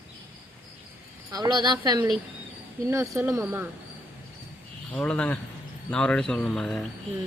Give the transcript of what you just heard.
அவ்வளோதான் ஃபேமிலி. இன்னொரு சொல்லுமாம்மா. அவ்வளோதாங்க. நான் ஒரு வாட்டி சொல்லணுமா அதை?